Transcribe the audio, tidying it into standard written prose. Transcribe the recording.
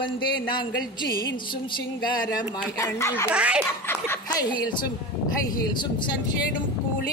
வந்தே நாங்கள் ஜீன்ஸும் சிங்காரமாய் அணிவோம். High ஹீல்ஸும் சன்ஷேடும் cooling.